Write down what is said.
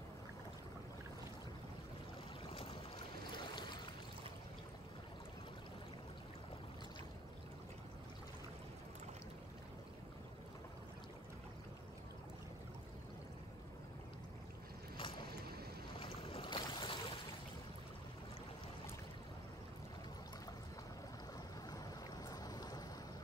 (no speech)